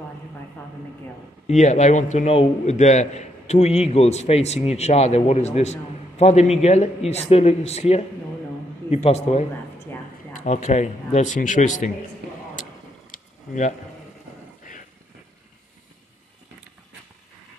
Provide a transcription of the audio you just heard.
Brought here by Father Miguel. Yeah, I want to know the two eagles facing each other. What is this? Know. Father Miguel is still is here? No. He passed away? Left, yeah. Okay, that's interesting. Yeah.